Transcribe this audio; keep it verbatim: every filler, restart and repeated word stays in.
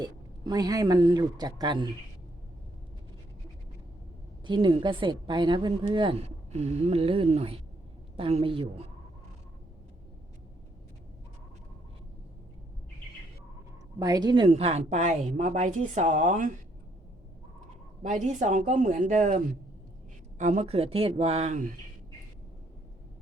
ไม่ให้มันหลุดจากกัน ที่หนึ่งก็เสร็จไปนะเพื่อนๆอืมมันลื่นหน่อย ตั้งไม่อยู่ ใบที่หนึ่งผ่านไป มาใบที่สอง ใบที่สองก็เหมือนเดิม เอามะเขือเทศวาง